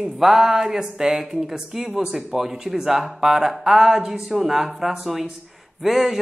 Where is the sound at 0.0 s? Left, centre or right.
Centre.